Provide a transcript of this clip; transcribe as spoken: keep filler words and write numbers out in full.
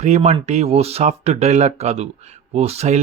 ప్రేమంటే ఓ soft dialogue కాదు, ఓ silent.